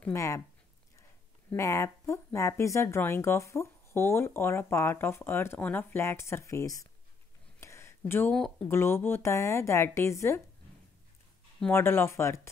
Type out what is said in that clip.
Map. Map is a drawing of whole or a part of earth on a flat surface. जो globe होता है, that is model of earth.